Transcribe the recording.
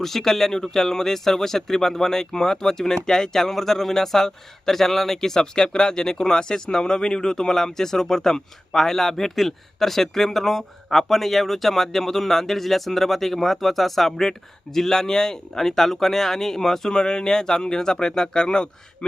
कृषी कल्याण यूट्यूब चॅनलमध्ये सर्व शेतकरी बांधवांना एक महत्त्वाची विनंती आहे, चॅनलवर जर नवीन असाल तर चॅनलला नक्की सबस्क्राईब करा, जेणेकरून असेच नवनवीन व्हिडिओ तुम्हाला आमचे सर्वप्रथम पाहायला भेटतील. तर शेतकरी मित्रांनो, आपण या व्हिडिओच्या माध्यमातून नांदेड जिल्ह्यासंदर्भात एक महत्त्वाचा असा अपडेट, जिल्हानिहाय आणि तालुकानिहाय आणि महसूल मंडळनिहाय जाणून घेण्याचा प्रयत्न करणार आहोत.